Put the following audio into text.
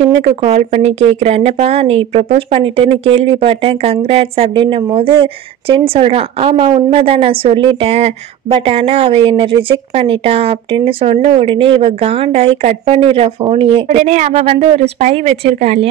சின்னுக்கு கால் பண்ணி கேட்குறேன், என்னப்பா நீ ப்ரொப்போஸ் பண்ணிட்டேன்னு கேள்விப்பட்டேன், கங்க்ராட்ஸ் அப்படின்னும் போது சின் சொல்கிறான், ஆமாம் உண்மைதான் நான் சொல்லிட்டேன், பட் ஆனால் அவள் என்னை ரிஜெக்ட் பண்ணிட்டான் அப்படின்னு சொன்ன உடனே இவ காண்டாகி கட் பண்ணிடுறா ஃபோனையே. உடனே அவள் வந்து ஒரு ஸ்பை வச்சிருக்கா இல்லையா,